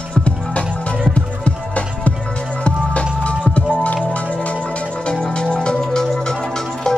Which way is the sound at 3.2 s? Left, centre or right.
Left.